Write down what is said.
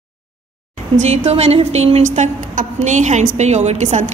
जी, तो मैंने 15 मिनट्स तक अपने हैंड्स पे योगर्ट के साथ।